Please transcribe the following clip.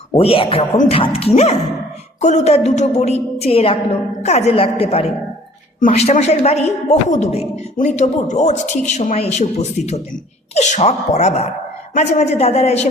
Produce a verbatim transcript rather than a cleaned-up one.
ওই একরকম ধাত কি না। কলু তার দুটো বড়ি চেয়ে রাখলো, কাজে লাগতে পারে। মাস্টারমশাইয়ের বাড়ি বহু দূরে, উনি তবু রোজ ঠিক সময় এসে উপস্থিত হতেন। কি শখ পড়াবার। মাঝে মাঝে দাদারা এসে।